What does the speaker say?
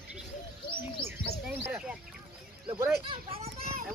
એટલે બોરે.